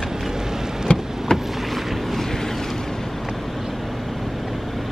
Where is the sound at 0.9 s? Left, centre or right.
Left.